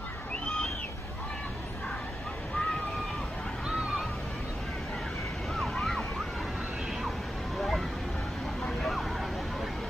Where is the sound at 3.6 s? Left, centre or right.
Centre.